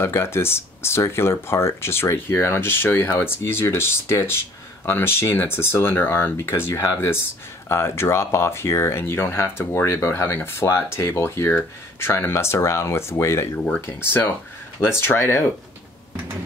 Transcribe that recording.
I've got this circular part just right here, and I'll just show you how it's easier to stitch on a machine that's a cylinder arm because you have this drop off here and you don't have to worry about having a flat table here trying to mess around with the way that you're working. So let's try it out.